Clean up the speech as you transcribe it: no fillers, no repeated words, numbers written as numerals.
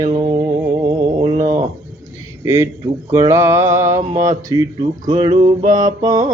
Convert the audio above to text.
લોલ. એ ટુકડામાંથી ટુકડું બાપા.